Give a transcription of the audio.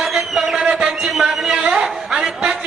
प्रमाणे त्यांची मागणी आहे आणि त्याच.